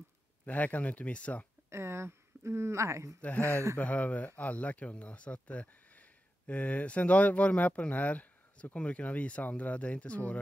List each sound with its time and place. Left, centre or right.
0.5 s speech: left
1.7 s speech: right
3.2 s speech: left
3.4 s speech: right
3.7 s speech: left